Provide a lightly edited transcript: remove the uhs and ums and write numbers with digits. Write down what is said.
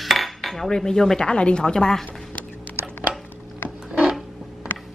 Nhậu đi, mày vô mày trả lại điện thoại cho ba.